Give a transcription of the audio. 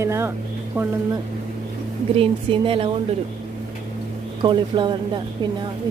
ഇല കൊണ്ടുവന്ന് ഗ്രീൻസിന്ന് ഇല കൊണ്ടുവരും, കോളിഫ്ലവറിന്റെ. പിന്നെ.